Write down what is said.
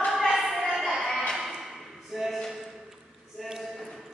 Sit at the end. Sit. Sit.